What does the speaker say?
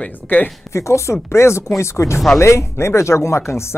Ok? Ficou surpreso com isso que eu te falei? Lembra de alguma canção?